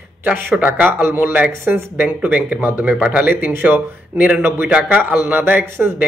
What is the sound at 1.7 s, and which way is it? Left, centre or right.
Speech, right.